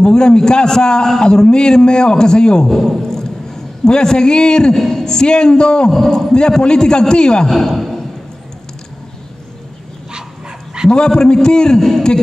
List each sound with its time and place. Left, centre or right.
0.0 s a man's voice: centre
2.7 s a man's voice: centre
7.4 s a man's voice: centre
10.9 s a man's voice: centre